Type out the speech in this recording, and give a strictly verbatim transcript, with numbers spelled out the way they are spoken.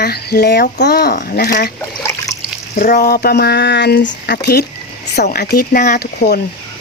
แล้วก็นะคะ รอประมาณอาทิตย์สองอาทิตย์นะคะทุกคน